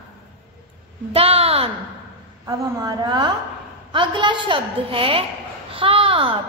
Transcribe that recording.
दान। अब हमारा अगला शब्द है हाथ।